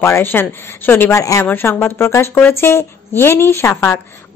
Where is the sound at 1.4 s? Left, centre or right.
Left.